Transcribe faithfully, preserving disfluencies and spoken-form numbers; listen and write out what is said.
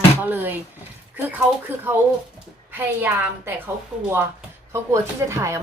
ก็เลย คือเขาคือเขาพยายามแต่เขากลัว เขากลัวที่จะถ่ายออก